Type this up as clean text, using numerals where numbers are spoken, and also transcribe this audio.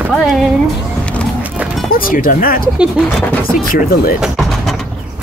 Fun. Once you're done that, secure the lid.